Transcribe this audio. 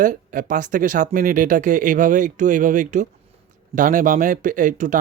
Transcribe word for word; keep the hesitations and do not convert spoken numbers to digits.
পাঁচ থেকে সাত মিনিট এটাকে এইভাবে একটু এইভাবে একটু ডানে বামে একটু।